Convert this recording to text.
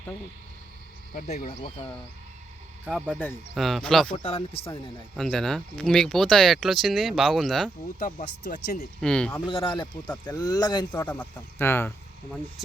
పడ్డాయి కూడా, ఒక కా పడ్డది. ఫ్లాప్. కొట్టాలనిపిస్తుంది నేను అయితే. అంతేనా? మీకు పూత ఎట్లొచ్చింది? బాగుందా? పూత బస్తు వచ్చింది. మామూలుగా రాలే పూత, తెల్లగా అయింది తోట మొత్తం. మంచి.